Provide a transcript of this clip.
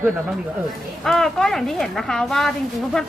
เพื่อนเราบ้างดีกว่าเออ ก็อย่างที่เห็นนะคะว่าจริงๆเพื่อนๆ